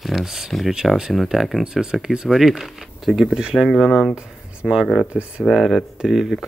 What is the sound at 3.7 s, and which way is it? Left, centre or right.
Speech, centre.